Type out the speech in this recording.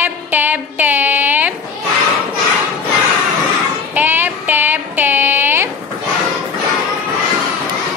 Tap tap tap tap tap tap.